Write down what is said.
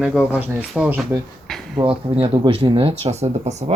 Ważne jest to, żeby była odpowiednia długość liny, trzeba sobie dopasować.